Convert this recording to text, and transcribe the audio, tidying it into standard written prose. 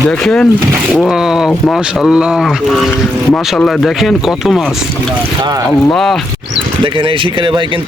দেখেন, ওয়াও, মাশাআল্লাহ মাশাআল্লাহ, দেখেন কত মাছ, আল্লাহ। দেখেন এই শিকারে ভাই কিন্তু।